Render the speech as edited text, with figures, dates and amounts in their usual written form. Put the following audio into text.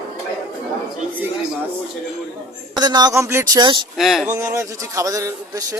চিংড়ি মাছ। আমাদের নাওয়া কমপ্লিট শেষ। হ্যাঁ। এবং আমরা এসেছি খাবারের উদ্দেশ্যে।